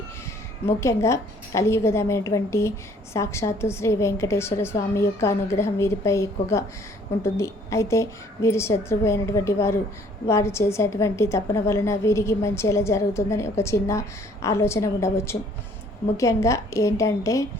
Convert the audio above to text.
ముఖ్యంగా కలియుగదమైనటువంటి సాక్షాత్తు శ్రీ వెంకటేశ్వర స్వామి యొక్క అనుగ్రహం వీరిపై ఎక్కువగా ఉంటుంది. అయితే వీరి శత్రువు అయినటువంటి వారు వారు చేసేటువంటి తపన వలన వీరికి మంచి ఎలా జరుగుతుందని ఒక చిన్న ఆలోచన ఉండవచ్చు. ముఖ్యంగా ఏంటంటే.